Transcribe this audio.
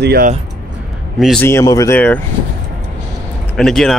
The museum over there. And again, I